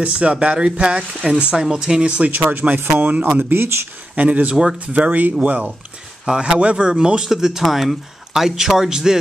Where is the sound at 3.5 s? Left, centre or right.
Right.